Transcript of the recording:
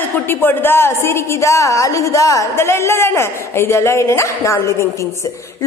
குட்டி போடுதா, சிரிக்குதா, அழுகுதா, இதெல்லாம் இல்லை தானே. இதெல்லாம் என்னன்னா நான் லிவிங் திங்ஸ்.